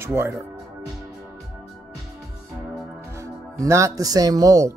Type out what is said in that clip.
Wider. Not the same mold.